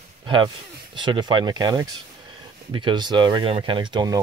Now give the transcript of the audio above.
Have certified mechanics, because regular mechanics don't know.